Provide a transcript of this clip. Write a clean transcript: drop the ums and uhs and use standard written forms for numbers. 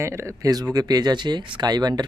ফেসবুকে পেজ আছে স্কাই বান্ডার।